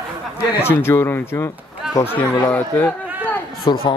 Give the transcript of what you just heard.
Uchinchi o'rin uchun Toshkent viloyati Surxon.